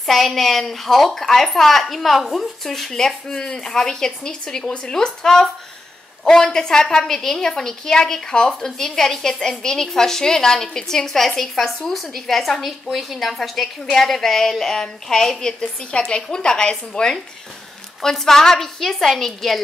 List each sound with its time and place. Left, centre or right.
0.0 s a woman's voice: centre
15.6 s a woman's voice: left; by 19.6 s centre